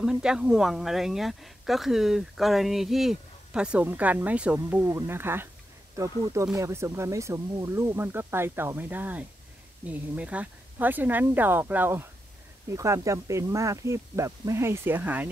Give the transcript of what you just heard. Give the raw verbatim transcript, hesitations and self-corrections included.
มันจะห่วงอะไรเงี้ย ก็คือกรณีที่ผสมกันไม่สมบูรณ์นะคะ ตัวผู้ตัวเมียผสมกันไม่สมบูรณ์ลูกมันก็ไปต่อไม่ได้ นี่เห็นไหมคะ เพราะฉะนั้นดอกเรา มีความจำเป็นมากที่แบบไม่ให้เสียหาย